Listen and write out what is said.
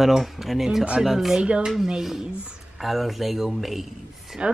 And into the Lego maze. Alan's Lego maze.